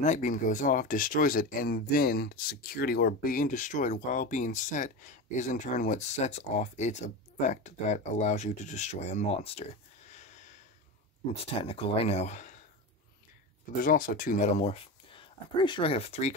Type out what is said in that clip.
Nightbeam goes off, destroys it, and then Security Orb being destroyed while being set is in turn what sets off its effect that allows you to destroy a monster. It's technical, I know. But there's also 2 Metalmorph. I'm pretty sure I have 3